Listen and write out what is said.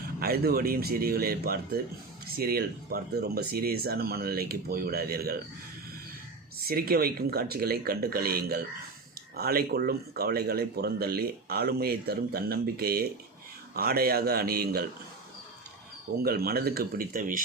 அழுது வடியும் சீரியல் பார்த்து ரொம்ப சீரியஸான மனநிலைக்கு போய்விடாதீர்கள். சிரிக்க வைக்கும் காட்சிகளை கண்டு கழியுங்கள். ஆளை கொள்ளும் கவலைகளை புறந்தள்ளி ஆளுமையை தரும் தன்னம்பிக்கையை ஆடையாக அணியுங்கள். உங்கள் மனதுக்கு பிடித்த விஷயம்.